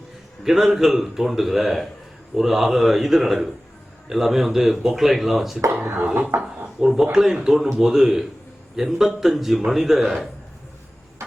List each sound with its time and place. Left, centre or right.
0.4 s a man's voice: centre
6.3 s speech: right
6.7 s a man's voice: centre